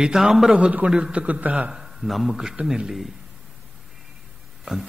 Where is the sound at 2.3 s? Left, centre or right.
Centre.